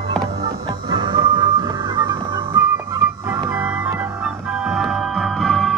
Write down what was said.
(no speech)